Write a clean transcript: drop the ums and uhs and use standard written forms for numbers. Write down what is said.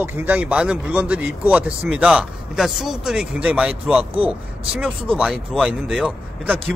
굉장히 많은 물건들이 입고가 됐습니다. 일단 수국들이 굉장히 많이 들어왔고 침엽수도 많이 들어와 있는데요. 일단.